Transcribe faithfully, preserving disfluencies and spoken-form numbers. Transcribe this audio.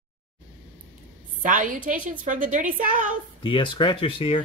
Salutations from the Dirty South. D S Scratchers here.